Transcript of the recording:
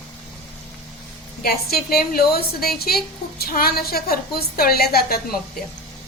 गॅसची flame low असू द्यायची. खूप छान अशा खरपूस तळल्या जातात मग त्या.